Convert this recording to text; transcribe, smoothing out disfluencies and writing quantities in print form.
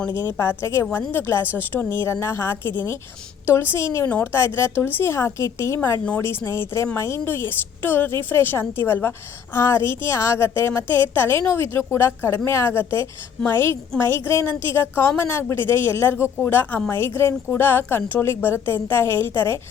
ತೊಗೊಂಡಿದ್ದೀನಿ ಪಾತ್ರೆಗೆ ಒಂದು ಗ್ಲಾಸಷ್ಟು ನೀರನ್ನು ಹಾಕಿದ್ದೀನಿ. ತುಳಸಿ ನೀವು ನೋಡ್ತಾ ಇದ್ದೀರಾ, ತುಳಸಿ ಹಾಕಿ ಟೀ ಮಾಡಿ ನೋಡಿ ಸ್ನೇಹಿತರೆ, ಮೈಂಡು ಎಷ್ಟು ರಿಫ್ರೆಶ್ ಅಂತೀವಲ್ವ, ಆ ರೀತಿ ಆಗತ್ತೆ. ಮತ್ತು ತಲೆನೋವಿದ್ರೂ ಕೂಡ ಕಡಿಮೆ ಆಗತ್ತೆ. ಮೈಗ್ರೇನ್ ಅಂತ ಈಗ ಕಾಮನ್ ಆಗಿಬಿಟ್ಟಿದೆ ಎಲ್ಲರಿಗೂ ಕೂಡ, ಆ ಮೈಗ್ರೇನ್ ಕೂಡ ಕಂಟ್ರೋಲಿಗೆ ಬರುತ್ತೆ ಅಂತ ಹೇಳ್ತಾರೆ.